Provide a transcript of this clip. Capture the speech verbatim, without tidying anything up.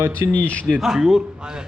Saatini işletiyor. Aynen.